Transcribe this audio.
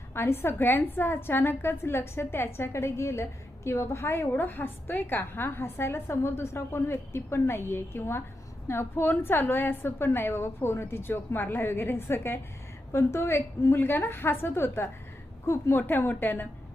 आणि सगळ्यांचं अचानकच लक्ष त्याच्याकडे गेलं की बाबा हा एवढं हसतोय का, हा हसायला समोर दुसरा कोण व्यक्ती पण नाहीये किंवा फोन चालू आहे असं पण नाही बाबा फोनवरती जोक मारला वगैरे असं काय, पण तो मुलगा ना हसत होता खूप मोठ्या मोठ्यानं.